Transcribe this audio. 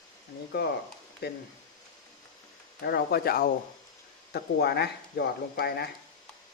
อันนี้ก็เป็น แล้วเราก็จะเอา ตะกั่วนะหยอดลงไปนะ